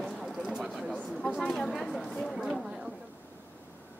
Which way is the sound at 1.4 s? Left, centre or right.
Centre.